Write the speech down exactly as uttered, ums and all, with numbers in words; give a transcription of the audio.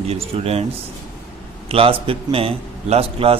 Dear students, class fifth में last class.